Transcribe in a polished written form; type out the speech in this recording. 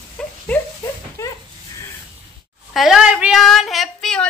Hello everyone, happy.